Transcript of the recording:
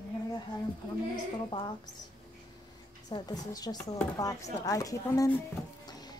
I'm going to go ahead and put them in this little box. So this is just the little box that I keep them in.